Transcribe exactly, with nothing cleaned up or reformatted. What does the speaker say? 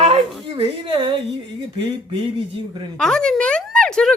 이게 왜 이래? 이, 이게 베이, baby지 그러니까. 아니, 맨날 저렇게.